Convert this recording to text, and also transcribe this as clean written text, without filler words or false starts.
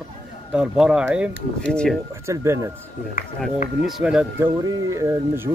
البراعم وحتى البنات. وبالنسبة لهذا الدوري المجهود.